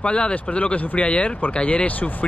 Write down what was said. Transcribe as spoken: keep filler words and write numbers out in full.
Espalda después de lo que sufrí ayer, porque ayer he sufrido.